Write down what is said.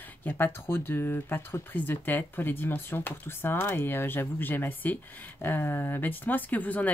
Il n'y a pas trop de prise de tête pour les dimensions, pour tout ça. Et j'avoue que j'aime assez. Dites-moi ce que vous en avez.